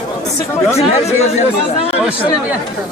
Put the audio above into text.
Her şey.